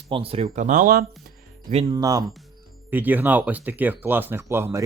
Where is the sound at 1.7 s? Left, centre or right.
Centre.